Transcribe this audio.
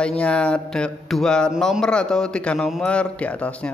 Hanya dua nomor atau tiga nomor di atasnya.